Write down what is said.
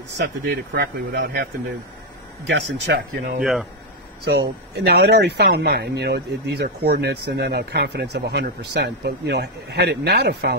Set the data correctly without having to guess and check, you know. Yeah. So now it already found mine, you know, these are coordinates and then a confidence of 100%. But, you know, had it not have found